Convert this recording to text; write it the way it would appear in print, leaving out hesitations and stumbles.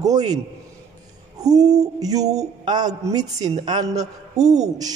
Going, who you are meeting, and who.